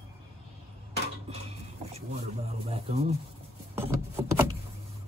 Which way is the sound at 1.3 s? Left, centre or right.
Centre.